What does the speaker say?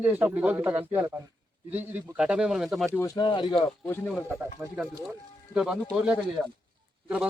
చేసినప్పుడు ఇగో ఇట్లా కనిపించాలి పని. ఇది కట్ట మీద మనం ఎంత మట్టి పోసినా అది ఇక పోసింది మనకు కట్ట మంచిగా కనిపిస్తుంది. ఇక్కడ బంధు కోరలేక చేయాలి. ఇక్కడ.